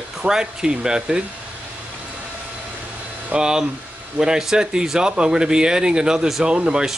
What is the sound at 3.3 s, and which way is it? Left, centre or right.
A man's voice, centre.